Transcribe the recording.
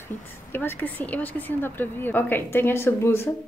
Eu acho que assim não dá para ver. Ok, tenho esta blusa.